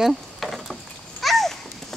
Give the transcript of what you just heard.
Yan.